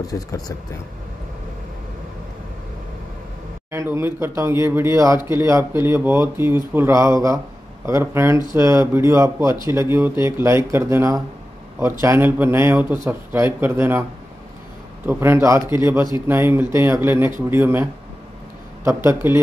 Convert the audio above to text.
Purchase कर सकते हैं। एंड उम्मीद करता हूँ ये वीडियो आज के लिए आपके लिए बहुत ही यूज़फुल रहा होगा। अगर फ्रेंड्स वीडियो आपको अच्छी लगी हो तो एक लाइक कर देना और चैनल पर नए हो तो सब्सक्राइब कर देना। तो फ्रेंड्स आज के लिए बस इतना ही, मिलते हैं अगले नेक्स्ट वीडियो में। तब तक के लिए।